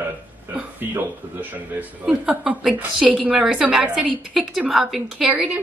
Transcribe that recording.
The fetal position, basically. No, like shaking, whatever. So Max said he picked him up and carried him.